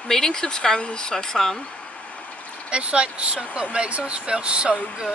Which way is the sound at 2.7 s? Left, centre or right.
Right.